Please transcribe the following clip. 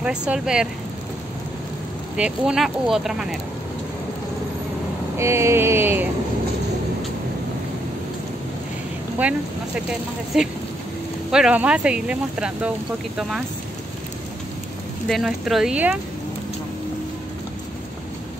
Resolver de una u otra manera. Bueno, no sé qué más decir. Bueno, vamos a seguirle mostrando un poquito más de nuestro día.